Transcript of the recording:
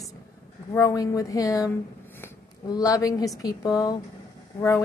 Growing with him, loving his people, growing.